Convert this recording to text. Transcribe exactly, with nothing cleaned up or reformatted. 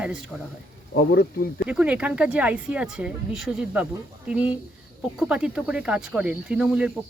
Arrest করা হয়। অবরোধ তুলতে দেখুন, এখানকার যে আইসি আছে বিশ্বজিৎ বাবু, তিনি পক্ষপাতিত্ব করে কাজ করেন, তৃণমূলের পক্ষ।